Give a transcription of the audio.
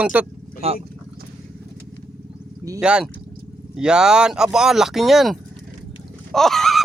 Buntot. Yan. Yan. Aba, laki niyan. Oh.